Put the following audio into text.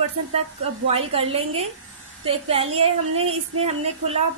तक बॉईल कर लेंगे। तो एक पैन लिया है हमने, इसमें हमने खुला।